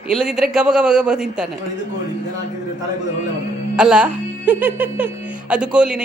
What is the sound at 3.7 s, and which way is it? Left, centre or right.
A man's voice, centre.